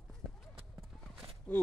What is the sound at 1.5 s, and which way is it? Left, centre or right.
Speech, centre.